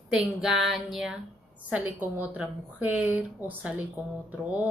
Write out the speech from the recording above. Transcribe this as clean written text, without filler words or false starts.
Te engaña, sale con otra mujer o sale con otro